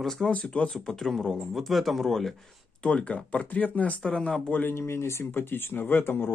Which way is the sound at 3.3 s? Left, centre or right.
Left.